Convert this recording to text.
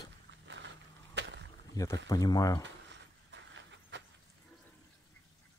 Я так понимаю.